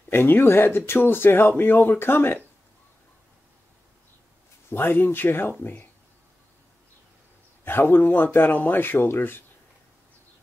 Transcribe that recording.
And you had the tools to help me overcome it. Why didn't you help me? I wouldn't want that on my shoulders.